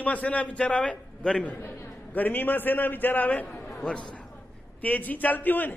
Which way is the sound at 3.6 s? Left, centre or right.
Centre.